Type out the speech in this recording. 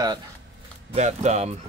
That